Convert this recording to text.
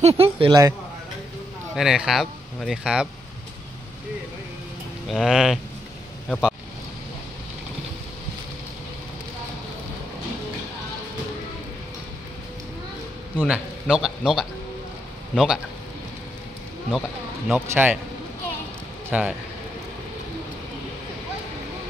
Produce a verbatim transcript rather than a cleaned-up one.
เป็นไร ไปไหนครับสวัสดีครับ เอ้ย กระเป๋า นู่นน่ะนกอ่ะนกอ่ะ นกอ่ะ นกอ่ะนกใช่ ใช่